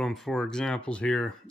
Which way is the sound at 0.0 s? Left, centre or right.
Centre.